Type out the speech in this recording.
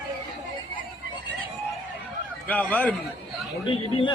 முடி.